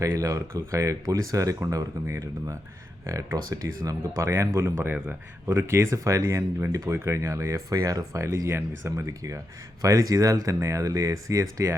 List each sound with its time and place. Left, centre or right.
0.0 s speech: right
4.3 s speech: right